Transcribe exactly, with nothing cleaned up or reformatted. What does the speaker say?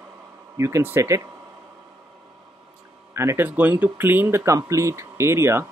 You can set it and it is going to clean the complete area.